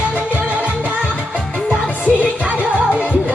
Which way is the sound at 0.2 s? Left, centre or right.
Right.